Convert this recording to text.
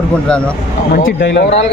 కోరుకుంటున్నాను. మంచి డైలాగ్.